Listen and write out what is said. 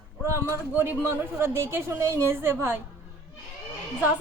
ওরা আমার গরিব মানুষ, ওরা দেখে শুনেই নিয়েছে ভাই। যা।